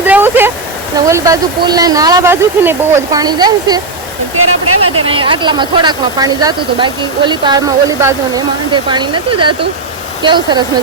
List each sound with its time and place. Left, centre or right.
0.0 s a sound: centre
0.9 s speech: centre
4.4 s speech: right
5.0 s speech: right